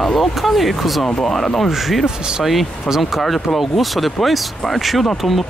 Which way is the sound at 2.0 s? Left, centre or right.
Centre.